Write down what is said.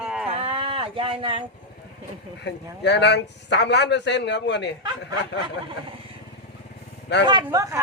ค่ะยายนาง ยายนาง3 ล้านเปอร์เซ็นต์ครับงวดนี้ นาง ท่านว่าค่ะ